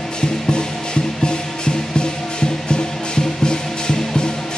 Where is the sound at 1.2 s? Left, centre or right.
Left.